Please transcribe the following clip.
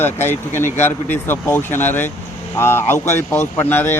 काही ठिकाणी गारपिटीसह पाऊस येणार आहे, अवकाळी पाऊस पडणार आहे.